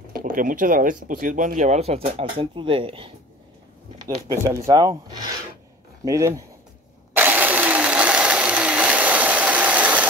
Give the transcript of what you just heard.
Porque muchas de las veces pues sí es bueno llevarlos al centro de especializado. Miren.